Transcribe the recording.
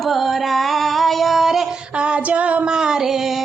ભરાય રે, આજ મારે.